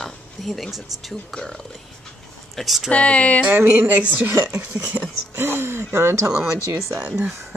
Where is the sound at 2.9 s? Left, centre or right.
Left.